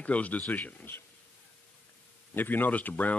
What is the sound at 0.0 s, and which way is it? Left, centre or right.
Speech, left.